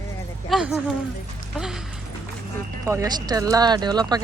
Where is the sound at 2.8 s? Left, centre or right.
Centre.